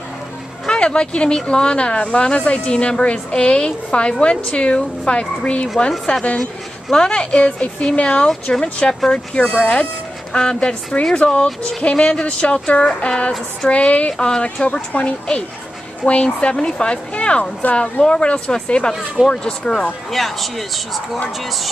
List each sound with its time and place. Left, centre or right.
0.7 s speech: left
6.3 s speech: centre; by 18.0 s left
18.0 s speech: left
20.1 s speech: centre